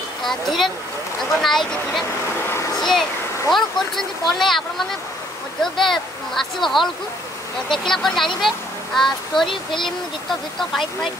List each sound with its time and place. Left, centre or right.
0.2 s speech: centre
2.4 s a sound: left
2.8 s a child's voice: centre
10.7 s speech: centre